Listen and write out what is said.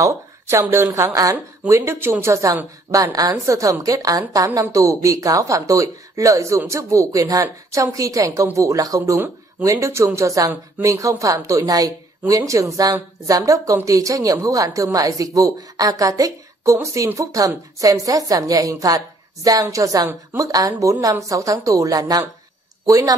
Trong đơn kháng án, Nguyễn Đức Trung cho rằng bản án sơ thẩm kết án 8 năm tù bị cáo phạm tội lợi dụng chức vụ quyền hạn trong khi thi hành công vụ là không đúng. Nguyễn Đức Trung cho rằng mình không phạm tội này. Nguyễn Trường Giang, giám đốc công ty trách nhiệm hữu hạn thương mại dịch vụ Acatic cũng xin phúc thẩm xem xét giảm nhẹ hình phạt. Giang cho rằng mức án 4 năm 6 tháng tù là nặng. Cuối năm